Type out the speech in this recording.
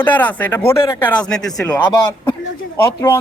Voter আছে, এটা ভোটের একটা রাজনীতি ছিল। আবার অত্র।